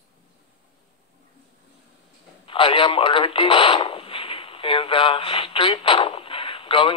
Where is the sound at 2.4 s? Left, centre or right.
Left.